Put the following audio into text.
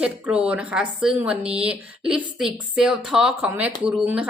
Glow นะคะ ซึ่งวันนี้ลิปสติก Self Talk ของแม่ครูรุ้งนะคะ